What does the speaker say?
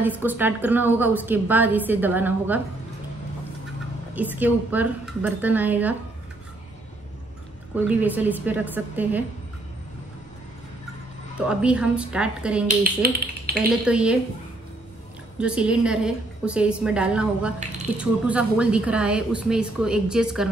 इसको स्टार्ट करना होगा, उसके बाद इसे दबाना होगा। इसके ऊपर बर्तन आएगा, कोई भी वेसल इस पे रख सकते हैं। तो अभी हम स्टार्ट करेंगे इसे। पहले तो ये जो सिलेंडर है उसे इसमें डालना होगा। ये छोटू सा होल दिख रहा है, उसमें इसको एडजस्ट करना।